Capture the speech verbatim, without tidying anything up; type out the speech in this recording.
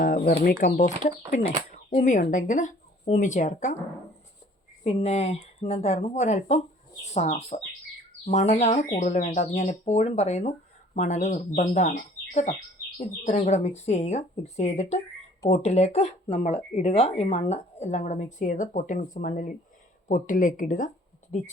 Vermi compost, പിന്നെ ഉമിയുണ്ടെങ്കിൽ ഉമി ചേർക്കാം. പിന്നെ പിന്നെന്തായിരുന്നു, ഒരല്പം സാഫ്. മണലാണ് കൂടുതൽ വേണ്ടത്. അത് ഞാൻ എപ്പോഴും പറയുന്നു, മണൽ നിർബന്ധമാണ് കേട്ടോ. ഇത് ഇത്രയും കൂടെ മിക്സ് ചെയ്യുക. മിക്സ് ചെയ്തിട്ട് പോട്ടിലേക്ക് നമ്മൾ ഇടുക. ഈ മണ്ണ് എല്ലാം കൂടെ മിക്സ് ചെയ്ത് പൊട്ടി മിക്സ് മണ്ണിൽ പൊട്ടിലേക്ക് ഇടുക.